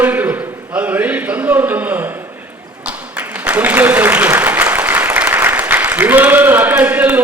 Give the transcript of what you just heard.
ಇದ್ರು. ಆದ್ರೆ ರೈಲು ತಂದವರು ನಮ್ಮ ಸಂಸತ್. ವಿಮಾನನ ಆಕಾಶದಲ್ಲಿ.